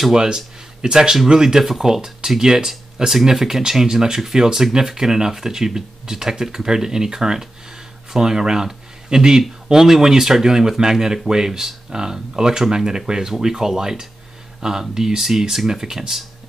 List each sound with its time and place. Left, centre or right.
0.1 s speech: centre